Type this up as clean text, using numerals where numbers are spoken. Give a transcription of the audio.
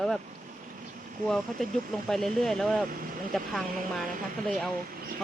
แล้วแบบ กลัวเขาจะยุบลงไปเรื่อยๆ แล้วแบบมันจะพังลงมานะคะ ก็เลยเอา